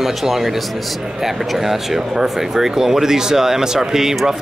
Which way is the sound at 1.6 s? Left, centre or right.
Centre.